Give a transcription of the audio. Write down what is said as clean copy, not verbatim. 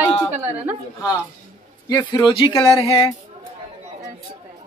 Colour है ना? हाँ, ये फिरोजी कलर है।